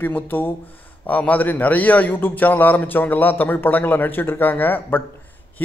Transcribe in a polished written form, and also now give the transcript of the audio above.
முத்து மாதிரி நிறைய YouTube channel ஆரம்பித்தவங்கெல்லாம் Tamil படங்களில் நடிச்சிட்டு இருக்காங்க. பட்.